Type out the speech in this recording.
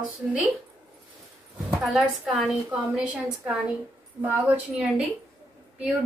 వస్తుంది. కలర్స్ కానీ కాంబినేషన్స్ కానీ బాగా వచ్చినాయి అండి. ప్యూర్.